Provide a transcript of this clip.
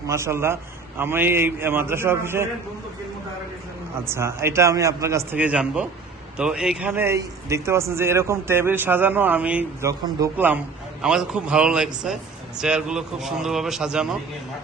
মাশাআল্লাহ, আমি এই মাদ্রাসা অফিসে, আচ্ছা, এটা আমি আপনার কাছ থেকে জানবো। তো এইখানে দেখতে পাচ্ছেন যে এরকম টেবিল সাজানো, আমি যখন ঢুকলাম আমার খুব ভালো লাগছে, চেয়ারগুলো খুব সুন্দরভাবে সাজানো।